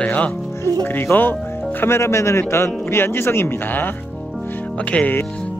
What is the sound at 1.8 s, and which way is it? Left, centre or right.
A man's voice, left.